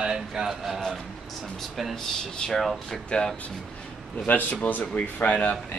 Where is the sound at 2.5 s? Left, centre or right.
Centre.